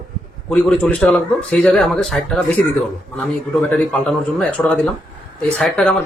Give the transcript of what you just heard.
20 করে 40 টাকা লাগতো, সেই জায়গায় আমাকে 60 টাকা বেশি দিতে হলো। মানে আমি দুটো ব্যাটারি পাল্টানোর জন্য 100 টাকা দিলাম। তো এই 60 টাকা আমার।